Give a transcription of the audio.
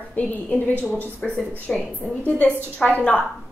maybe individual to specific strains. And we did this to try to not